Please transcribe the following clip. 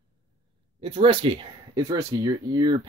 It's risky. It's risky. You're